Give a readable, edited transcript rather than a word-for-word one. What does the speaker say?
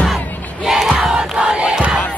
Y el aborto legal.